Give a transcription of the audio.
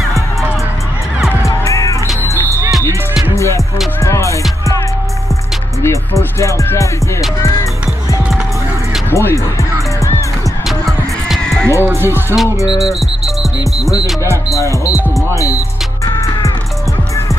He's through that first line. It'll be a first down, Cali Bears. Boyer lowers his shoulder and driven back by a host of Lions.